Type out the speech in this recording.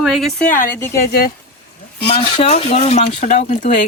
হয়ে গেছে। আর এদিকে যে মাংস, গরুর মাংসটাও কিন্তু হয়ে।